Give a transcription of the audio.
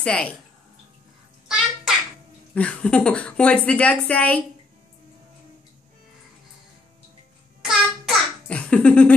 Say? What's the duck say? Caca.